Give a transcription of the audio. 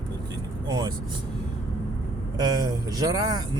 Полтинник. Ось. Жара.